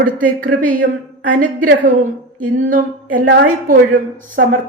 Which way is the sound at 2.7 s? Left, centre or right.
Right.